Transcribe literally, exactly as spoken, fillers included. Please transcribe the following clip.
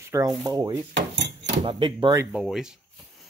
Strong boys. My big brave boys.